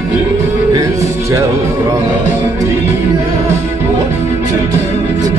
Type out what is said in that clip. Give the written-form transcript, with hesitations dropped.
Is tell Gardenia what to do.